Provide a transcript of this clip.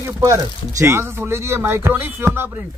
ऊपर जी। यहाँ से सुन लीजिए, माइक्रो नहीं, फियोना प्रिंट।